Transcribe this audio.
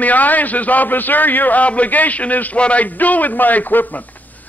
The eye and says, officer, your obligation is what I do with my equipment.